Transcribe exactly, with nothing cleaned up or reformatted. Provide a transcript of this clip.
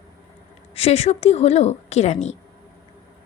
শেষ অবধি হলো কেরানি।